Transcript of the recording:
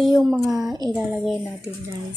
Yung mga ilalagay natin guys.